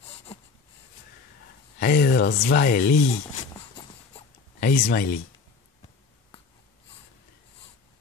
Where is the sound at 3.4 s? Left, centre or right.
Centre.